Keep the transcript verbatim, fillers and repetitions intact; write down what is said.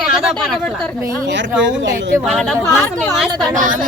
Main ground అయితే వాళ్ళ డబ్బు కోసం మేము.